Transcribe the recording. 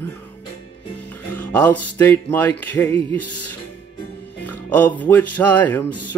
I'll state my case, of which I am certain.